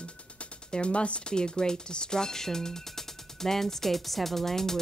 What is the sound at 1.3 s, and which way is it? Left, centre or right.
Speech, left.